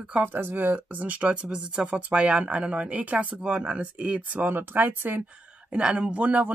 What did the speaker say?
Gekauft. Also wir sind stolze Besitzer vor 2 Jahren einer neuen E-Klasse geworden, eines E213 in einem